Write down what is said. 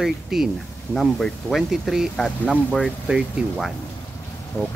13, number 23 at number 31.